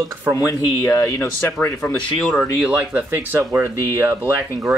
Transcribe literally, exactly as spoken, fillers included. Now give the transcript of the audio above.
From when he, uh, you know, separated from the Shield, or do you like the fix-up where the uh, black and gray